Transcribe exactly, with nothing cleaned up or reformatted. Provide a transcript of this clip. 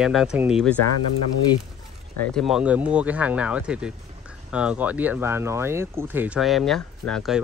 Em đang thanh lý với giá năm mươi lăm nghìn. Đấy, thì mọi người mua cái hàng nào ấy thì, thì uh, gọi điện và nói cụ thể cho em nhé, là cây.